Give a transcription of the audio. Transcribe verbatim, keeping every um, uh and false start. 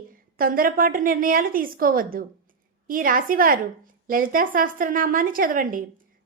తొందరపాటు నిర్ణయాలు తీసుకోవద్దు. ఈ రాశివారు లలితా సహస్రనామాన్ని చదవండి.